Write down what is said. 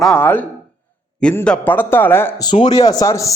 ஆனால் இந்த படத்தால் சூர்யா சார்.